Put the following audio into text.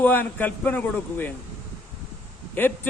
കൽപ്പന കൊടുക്കുകയാണ്. ഏറ്റവും.